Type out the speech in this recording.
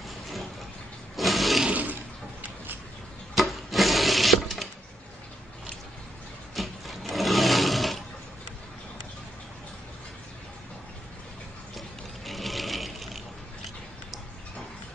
(no speech)